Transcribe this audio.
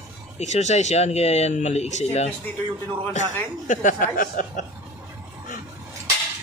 Exercise yan, kaya yan maliiksi lang. Exercise dito yung tinuruan sa akin. Exercise.